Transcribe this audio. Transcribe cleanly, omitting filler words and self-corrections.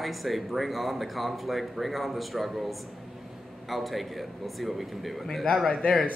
I say bring on the conflict, bring on the struggles. I'll take it. We'll see what we can do with it. I mean, that right there is